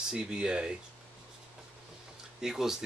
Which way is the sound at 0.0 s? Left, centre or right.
Centre.